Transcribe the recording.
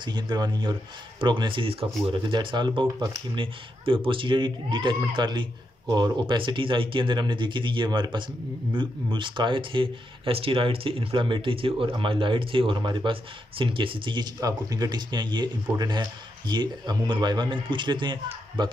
Excision करवानी है और प्रोग्नोसिस इसका पुअर है। तो that's all about. बाकी हमने पोस्टीरियर डिटैचमेंट कर ली और ओपेसिटीज आई के अंदर हमने देखी थी, ये हमारे पास मुस्काए थे, एस्टीराइड थे, इन्फ्लामेटरी थे और अमाइलाइड थे और हमारे पास सिनकेसिस थे। ये आपको फिंगर टिप्स में है, ये इंपॉर्टेंट है, ये अमूमन वाइवा में पूछ लेते हैं। बाकी।